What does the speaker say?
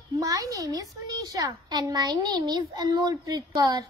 My name is Manisha. And my name is Anmolpreet Kaur.